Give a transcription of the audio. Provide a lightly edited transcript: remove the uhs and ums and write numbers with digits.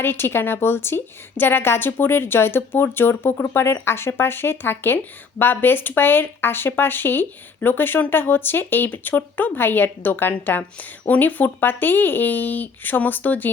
ঠিকানা বলছি, যারা গাজীপুরের জয়দেবপুর জোড়পুকুরপাড়ের আশেপাশে থাকেন বা বেস্ট বাইয়ের আশেপাশেই লোকেশনটা হচ্ছে এই ছোট্ট ভাইয়ার দোকানটা। উনি ফুটপাতেই এই সমস্ত।